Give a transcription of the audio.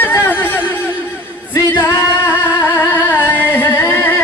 फिदा।